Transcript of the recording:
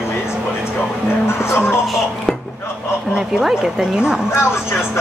And if you like it, then you know.